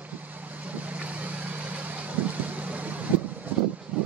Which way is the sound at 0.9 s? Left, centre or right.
Right.